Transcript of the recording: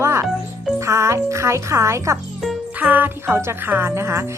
ว่า ท้ายคล้ายๆกับท่าที่เขาจะคลานนะคะ